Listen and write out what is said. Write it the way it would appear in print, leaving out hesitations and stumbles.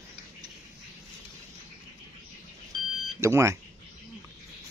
Đúng rồi.